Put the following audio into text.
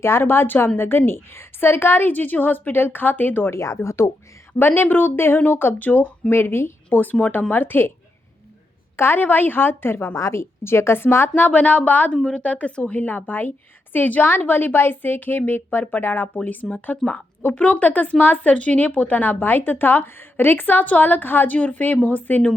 ત્યારબાદ જામનગરની સરકારી જીજી હોસ્પિટલ ખાતે દોડી આવ્યો હતો. બંને મૃતદેહોનો કબજો મેળવી પોસ્ટમોર્ટમ અર્થે કાર્યવાહી હાથ ધરવામાં આવી. જે અકસ્માતના બનાવ બાદ મૃતક સોહેલના ભાઈ સેજાન વલીભાઈ શેખે મેઘપર પડાણા પોલીસ મથકમાં ઉપરોક્ત અકસ્માત સર્જીને પોતાના ભાઈ તથા રિક્ષા ચાલક હાજી ઉર્ફે મોહસિનનું.